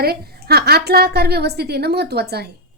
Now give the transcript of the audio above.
हा आतला आकार व्यवस्थित येणं महत्त्वाचं आहे.